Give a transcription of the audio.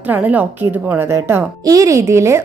മാത്രമാണ് ലോക്ക് ചെയ്ത് പോണത് കേട്ടോ. ഈ രീതിയിൽ.